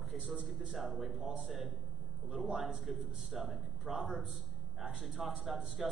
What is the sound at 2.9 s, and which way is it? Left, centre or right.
Speech, centre.